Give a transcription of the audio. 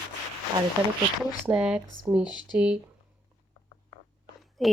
আর এখানে প্রচুর স্ন্যাক্স, মিষ্টি।